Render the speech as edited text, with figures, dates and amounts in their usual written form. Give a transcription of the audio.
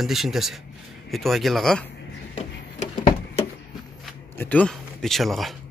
Condition te ase. Etu age laga, etu piche laga.